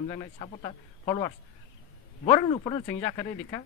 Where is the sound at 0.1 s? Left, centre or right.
Centre.